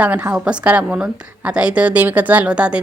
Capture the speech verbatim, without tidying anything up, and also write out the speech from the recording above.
हा उपास करा म्हणून. आता इथं देविका चालू होता. आता.